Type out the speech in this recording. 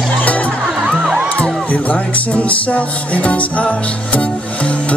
He likes himself in his art.